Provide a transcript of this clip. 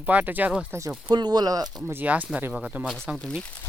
पहाटे 4 वाजताच्या फुल ओला म्हणजे असणार आहे बघा, तुम्हाला सांगतो मी.